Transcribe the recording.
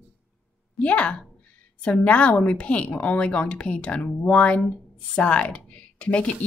Yeah. So now when we paint, we're only going to paint on one side. To make it